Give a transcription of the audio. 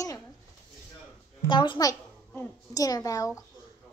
Dinner. That was my dinner bell.